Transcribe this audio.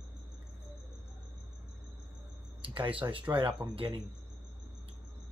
Okay, so straight up I'm getting